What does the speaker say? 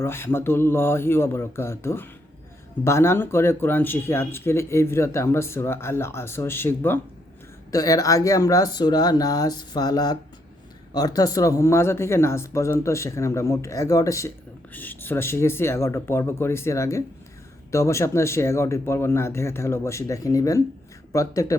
রহমতুল্লাহি ওবরকাত। বানান করে কোরআন শিখে আজকের এই ভিডিওতে আমরা সূরা আল আসর শিখব। তো এর আগে আমরা সূরা নাস, ফালাক অর্থাৎ সূরা হুমাজা থেকে নাস পর্যন্ত সেখানে আমরা মোট 11টা সূরা শিখেছি, 11টা পর্ব করেছি এর আগে। তো অবশ্যই আপনারা সেই 11টি পর্ব না দেখে থাকলে অবশ্যই দেখে নেবেন। প্রত্যেকটা।